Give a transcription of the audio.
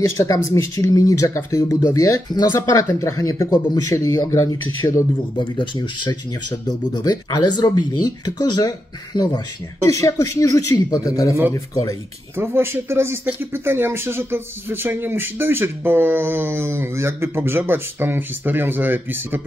Jeszcze tam zmieścili mini jacka w tej obudowie. No z aparatem trochę nie pykło, bo musieli ograniczyć się do dwóch, bo widocznie już trzeci nie wszedł do obudowy, ale zrobili, tylko że, no właśnie, gdzieś jakoś nie rzucili po te telefony w kolejki. To właśnie teraz jest takie pytanie, ja myślę, że to zwyczajnie musi dojrzeć, bo jakby pogrzebać tą historią z Eee PC, to